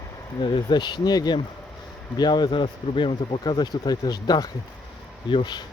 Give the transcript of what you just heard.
Ze śniegiem białe, zaraz spróbujemy to pokazać. Tutaj też dachy już.